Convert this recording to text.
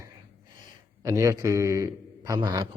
อันนี้ก็คือพระมหา